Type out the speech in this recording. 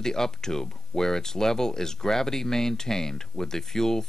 The uptube, where its level is gravity maintained with the fuel